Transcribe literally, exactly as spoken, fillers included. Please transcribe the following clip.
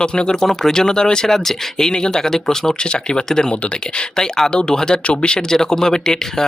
নিয়োগের কোনো প্রয়োজনীয়তা রয়েছে রাজ্যে? এই নিয়ে কিন্তু একাধিক প্রশ্ন উঠছে চাকরি প্রার্থীদের মধ্য থেকে। তাই আদৌ দু হাজার চব্বিশের যেরকমভাবে টেট।